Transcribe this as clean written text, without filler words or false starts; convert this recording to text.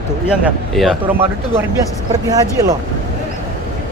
Iya enggak? Iya. Waktu Ramadan itu luar biasa seperti haji loh.